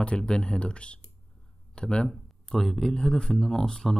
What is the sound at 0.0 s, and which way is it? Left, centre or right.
Speech, centre.